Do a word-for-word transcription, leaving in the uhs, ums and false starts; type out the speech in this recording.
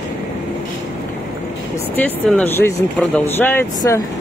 Естественно, жизнь продолжается.